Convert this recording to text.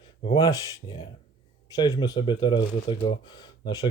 Właśnie. Przejdźmy sobie teraz do tego naszego.